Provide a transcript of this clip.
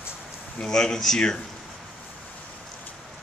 And 11th year.